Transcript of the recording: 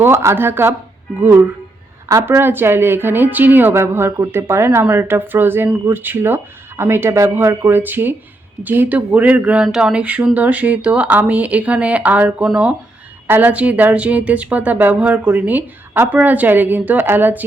আধা কাপ গুড়। আপনারা চাইলে এখানে চিনিও ব্যবহার করতে পারেন। আমার এটা ফ্রোজেন গুড় ছিল, আমি এটা ব্যবহার করেছি। যেহেতু গুড়ের ঘ্রাণটা অনেক সুন্দর, সেহেতু আমি এখানে আর কোনো এলাচি, দারচিনি, তেজপাতা ব্যবহার করিনি। আপনারা চাইলে কিন্তু এলাচি।